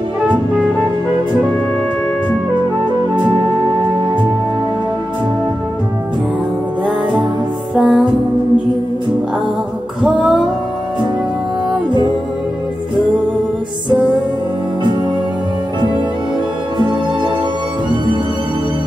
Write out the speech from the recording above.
Now that I've found you, I'll call off the search.